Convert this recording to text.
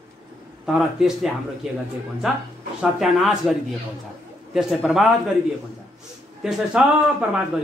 तर त्यसले हाम्रो के गरिदिएको हुन्छ? सत्यानाश गरिदिएको हुन्छ, त्यसले बर्बाद गरिदिएको हुन्छ, त्यसले सब बर्बाद।